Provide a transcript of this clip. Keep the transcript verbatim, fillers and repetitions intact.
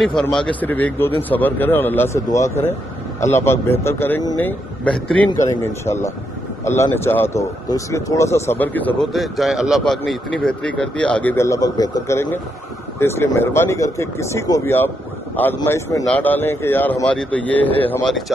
फरमा के सिर्फ एक दो दिन सब्र करें और अल्लाह से दुआ करें, अल्लाह पाक बेहतर करेंगे, नहीं बेहतरीन करेंगे इंशाअल्लाह, अल्लाह ने चाहा तो। तो इसलिए थोड़ा सा सब्र की ज़रूरत है। चाहे अल्लाह पाक ने इतनी बेहतरी कर दी, आगे भी अल्लाह पाक बेहतर करेंगे। तो इसलिए मेहरबानी करके किसी को भी आप आजमाइश में ना डालें कि यार हमारी तो ये है, हमारी।